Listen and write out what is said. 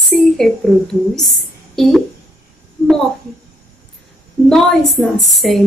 Se reproduz e morre. Nós nascemos.